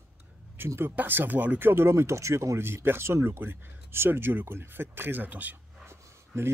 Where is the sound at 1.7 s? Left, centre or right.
Right.